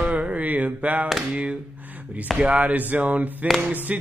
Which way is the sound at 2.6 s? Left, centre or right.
Right.